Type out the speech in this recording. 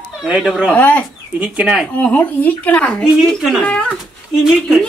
ᱮᱭ ᱰᱚᱵᱨᱚ, ᱤᱧᱤᱡ ᱠᱟᱱᱟᱭ᱾ ᱚᱦᱚ, ᱤᱧᱤᱡ ᱠᱟᱱᱟᱭ᱾ ᱤᱧᱤᱡ ᱠᱟᱱᱟᱭ᱾ ᱤᱧᱤᱡ ᱠᱟᱱᱟᱭ᱾